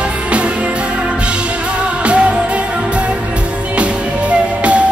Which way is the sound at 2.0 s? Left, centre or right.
Right.